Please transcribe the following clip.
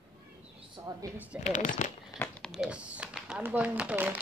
So this is this. I'm going to.